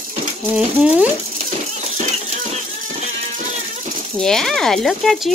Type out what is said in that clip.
Yeah, look at you.